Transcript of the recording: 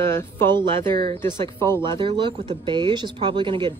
The faux leather, this like faux leather look with the beige is probably gonna get